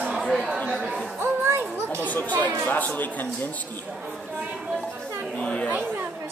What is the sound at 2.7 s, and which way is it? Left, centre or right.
Speech, left.